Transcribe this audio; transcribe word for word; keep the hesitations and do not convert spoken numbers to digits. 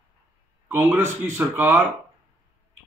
कांग्रेस की सरकार।